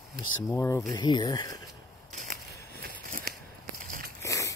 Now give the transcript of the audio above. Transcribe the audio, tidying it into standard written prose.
There's some more over here.